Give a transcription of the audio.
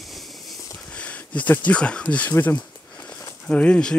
Здесь так тихо, здесь в этом районе.